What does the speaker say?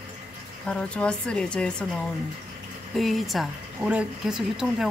바로 조아스 레저에서 나온 의자, 올해 계속 유통되어.